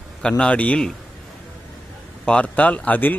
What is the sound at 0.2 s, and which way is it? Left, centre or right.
Speech, centre.